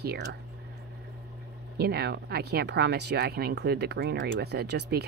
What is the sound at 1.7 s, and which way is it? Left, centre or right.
Speech, right.